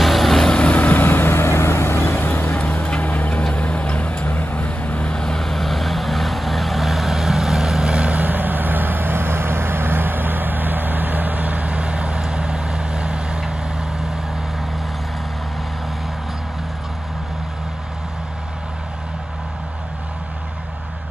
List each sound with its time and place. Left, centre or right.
0.0 s vehicle: centre
0.5 s vehicle: left
0.7 s vehicle: left
3.0 s vehicle: left
4.2 s vehicle: left
5.1 s vehicle: centre